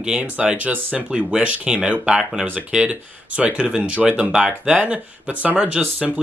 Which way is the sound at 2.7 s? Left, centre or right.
Right.